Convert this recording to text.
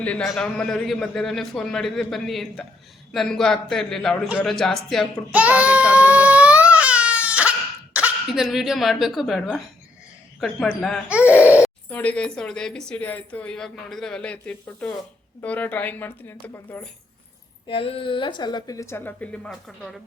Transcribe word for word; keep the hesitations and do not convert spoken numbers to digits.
ಇರಲಿಲ್ಲ. ನಮ್ಮ ಮನೆಯವರಿಗೆ ಮಧ್ಯಾಹ್ನನೇ ಫೋನ್ ಮಾಡಿದ್ದೆ ಬನ್ನಿ ಅಂತ. ನನಗೂ ಆಗ್ತಾ ಇರಲಿಲ್ಲ. ಅವಳು ಜ್ವರ ಜಾಸ್ತಿ ಆಗ್ಬಿಡ್ತು ಟಾನಿಕ್ ಆದ್ರೂ. ಇದನ್ನು ವೀಡಿಯೋ ಮಾಡಬೇಕೋ ಬೇಡವಾ? ಕಟ್ ಮಾಡಲಾ? ನೋಡಿ ಗೈಸ್, ಅವಳದು A B C D ಆಯಿತು. ಇವಾಗ ನೋಡಿದ್ರೆ ಅವೆಲ್ಲ ಎತ್ತಿಟ್ಬಿಟ್ಟು ಡೋರಾ ಡ್ರಾಯಿಂಗ್ ಮಾಡ್ತೀನಿ ಅಂತ ಬಂದವಳೆ. ಎಲ್ಲ ಚಲ್ಲಪಿಲ್ಲಿ ಚಲ್ಲಪಿಲ್ಲಿ ಮಾಡ್ಕೊಂಡವಳೆ.